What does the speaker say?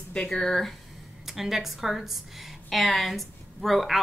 Bigger index cards and wrote out.